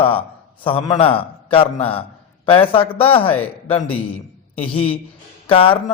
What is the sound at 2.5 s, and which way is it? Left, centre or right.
Speech, left.